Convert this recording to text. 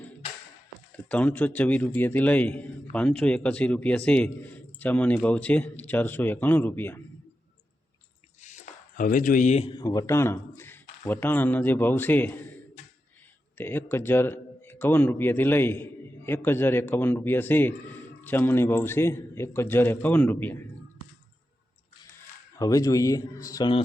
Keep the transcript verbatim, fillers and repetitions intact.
તો ત્રણસો છવ્વીસ રૂપિયાથી લઈ પાંચસો એકાસી રૂપિયા છે. સામાન્ય ભાવ છે ચારસો એકાણું રૂપિયા. હવે જોઈએ વટાણા. વટાણાના જે ભાવ છે તે એક હજાર એકાવન રૂપિયાથી લઈ એક હજાર એકાવન રૂપિયા છે. સામાન્ય ભાવ છે એક હજાર એકાવન રૂપિયા. હવે જોઈએ ચણા.